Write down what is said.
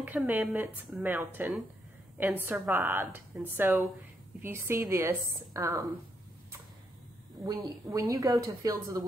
Commandments Mountain and survived. And so if you see this, when you go to Fields of the